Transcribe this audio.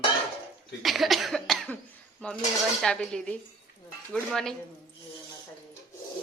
મમ્મીએ પણ ચા પી લીધી. Good morning.